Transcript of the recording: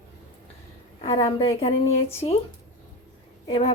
আর আমরা এখানে নিয়েছি এভাবে।